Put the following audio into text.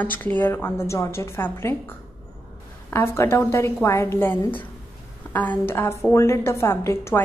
Much clear on the georgette fabric. I've cut out the required length and I've folded the fabric twice.